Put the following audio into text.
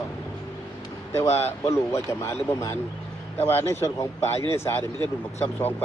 แต่ว่าบ่รู้ว่าจะหมานหรือบ่หมานแต่ว่าในส่วนของปลาอยู่ในสาเนี่ยมีแต่รุ่นบักซ้ำสอง